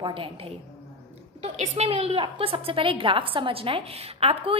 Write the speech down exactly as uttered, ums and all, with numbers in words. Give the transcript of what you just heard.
Important है ये। तो इसमें मेनली आपको सबसे पहले ग्राफ समझना है। आपको।